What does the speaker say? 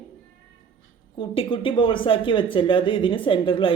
കൂട്ടി കൂട്ടി ബോൾസാക്കി വെച്ചല്ലോ, അത് ഇതിന് സെൻറ്ററിലായി.